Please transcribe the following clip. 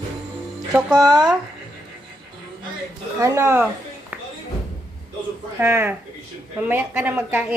Choco? Ano? Ha? Mamaya ka na magkain.